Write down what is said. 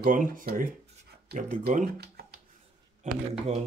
Gun, sorry. We have the gun, and the gun.